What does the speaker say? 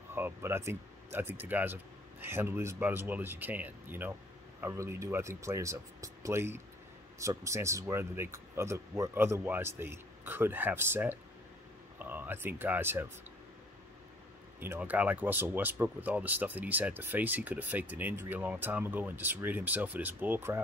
But I think the guys have handled this about as well as you can. You know, I really do. I think players have played circumstances where otherwise they could have sat. I think guys have, you know, a guy like Russell Westbrook, with all the stuff that he's had to face, he could have faked an injury a long time ago and just rid himself of this bull crap.